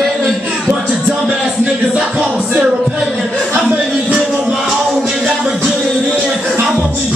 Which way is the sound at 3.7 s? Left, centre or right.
Right.